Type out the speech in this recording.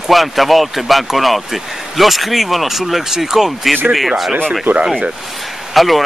50 volte banconote, lo scrivono sui conti, è diverso. Scritturale, certo. Allora,